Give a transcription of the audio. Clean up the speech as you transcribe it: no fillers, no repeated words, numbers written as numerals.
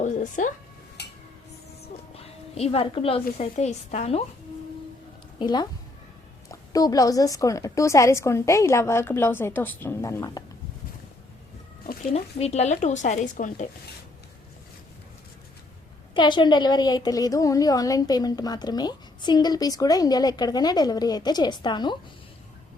Blouses, ఈ work blouses అయితే ఇస్తాను. ఇలా టూ బ్లౌజెస్, 2 శారీస్ కొంటే ఇలా వర్క్ బ్లౌజ్ అయితే వస్తుంది అనమాట. ఓకేనా? వీటిలలో 2 శారీస్ కొంటే. Cash on delivery అయితే లేదు, only online payment మాత్రమే. సింగిల్ పీస్ కూడా ఇండియాలో ఎక్కడికైనా డెలివరీ అయితే చేస్తాను.